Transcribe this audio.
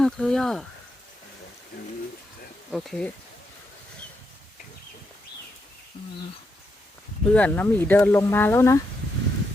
ากเลยอ่ะ โอเค เพื่อนน้ำหมีเดินลงมาแล้วนะ